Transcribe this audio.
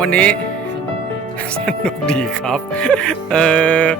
วันนี้ สนุกดีครับ เออ